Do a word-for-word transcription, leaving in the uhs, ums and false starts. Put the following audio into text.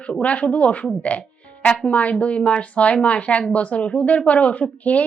ওরা শুধু ওষুধ দেয়, এক মাস, দুই মাস, ছয় মাস, এক বছর ওষুধের পরে ওষুধ খেয়ে।